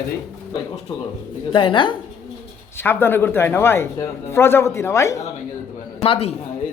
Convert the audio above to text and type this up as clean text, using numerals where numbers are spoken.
ভাই কষ্ট করো, ঠিক আছে? তাই না? সাবধানে করতে হয় না ভাই, প্রজাপতি না ভাই? ভেঙে যেতে পারে না। মাদি। হ্যাঁ, এই।